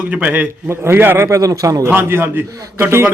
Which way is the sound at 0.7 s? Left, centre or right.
Right.